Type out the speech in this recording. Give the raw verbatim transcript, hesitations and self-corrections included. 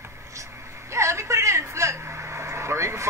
Yeah, let me put it in. Look. Or you can.